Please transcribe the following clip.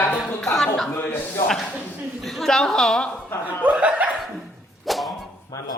ลงทุนตัดผมเลยอ่ะยอด เจ้าหอ มาหล่อ